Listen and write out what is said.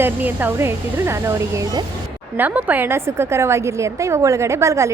Journey ಅಂತ ಅವರು ಹೇಳ್ತಿದ್ರು, ನಾನು ಅವರಿಗೆ ಹೇಳಿದೆ. ನಮ್ಮ ಪಯಣ ಸುಖಕರವಾಗಿರಲಿ ಅಂತ ಇವಾಗ ಒಳಗಡೆ ಬಲಗಾಲ.